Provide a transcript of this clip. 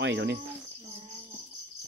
Mei tho ni.